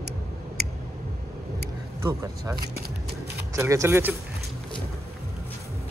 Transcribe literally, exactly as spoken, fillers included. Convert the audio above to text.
तू कर चल। चल गया चल गया चल।